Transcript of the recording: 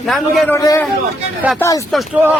ನಮ್ಗೆ ನೋಡಿ ಸತಾಯಿಸಿದಷ್ಟು.